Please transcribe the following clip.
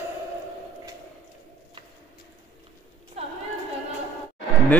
Ne.